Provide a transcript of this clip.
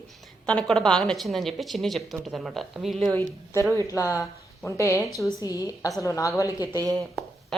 తనకు కూడా బాగా నచ్చిందని చెప్పి చిన్ని చెప్తుంటుంది అనమాట. వీళ్ళు ఇద్దరు ఇట్లా ఉంటే చూసి అసలు నాగవల్లికి అయితే.